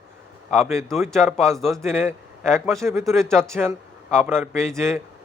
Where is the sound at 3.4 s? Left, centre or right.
Centre.